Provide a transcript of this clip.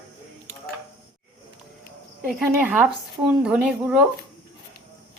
এখানে half spoon ধনে গুঁড়ো।